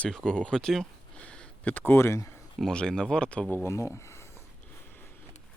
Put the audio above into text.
Всіх, кого хотів, під корінь. Може, і не варто було, ну.